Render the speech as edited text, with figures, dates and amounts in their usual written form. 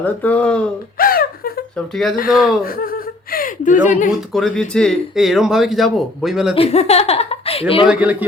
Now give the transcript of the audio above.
ভালো তো, সব ঠিক আছে তো? এরকম ভূত করে দিয়েছে। এই এরম ভাবে কি যাবো বই মেলাতে? এরম ভাবে গেলে কি?